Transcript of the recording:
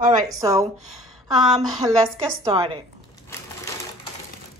All right, so let's get started.